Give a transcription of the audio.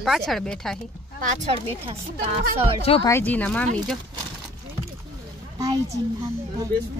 પાછળ બેઠા હી. પાછળ બેઠા છે, પાછળ. જો ભાઈજીના મામી જો. ભાઈજી.